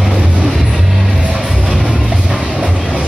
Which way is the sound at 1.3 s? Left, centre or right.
Centre.